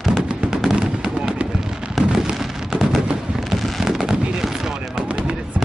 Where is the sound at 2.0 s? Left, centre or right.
Centre.